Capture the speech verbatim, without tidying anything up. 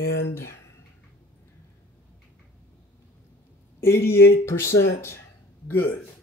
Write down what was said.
And eighty-eight percent good.